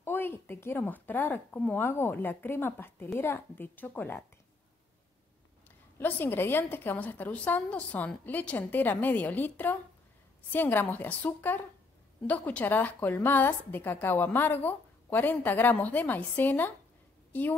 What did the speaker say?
Hoy te quiero mostrar cómo hago la crema pastelera de chocolate. Los ingredientes que vamos a estar usando son leche entera medio litro, 100 gramos de azúcar, 2 cucharadas colmadas de cacao amargo, 40 gramos de maicena y